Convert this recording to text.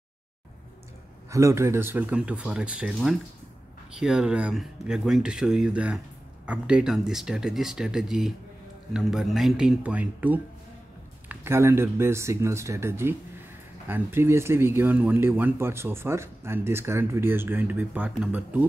Hello traders, welcome to Forex Trade One. Here we are going to show you the update on this strategy, strategy number 19.2, calendar based signal strategy. And previously we given only one part so far, and this current video is going to be part number 2.